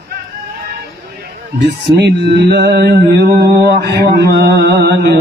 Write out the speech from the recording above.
بسم الله الرحمن.